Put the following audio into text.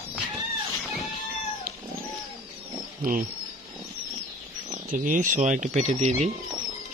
দেখি শোয়া একটু পেটে দিয়ে দিই।